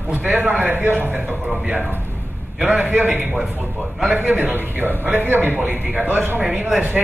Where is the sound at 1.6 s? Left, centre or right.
Centre.